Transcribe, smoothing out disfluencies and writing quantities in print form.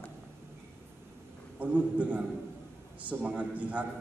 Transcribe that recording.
Penuh dengan semangat jihad.